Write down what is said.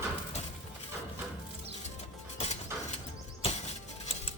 (no speech)